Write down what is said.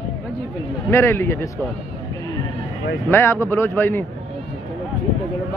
मेरे लिए डिस्काउंट, मैं आपको बलोच भाई नहीं।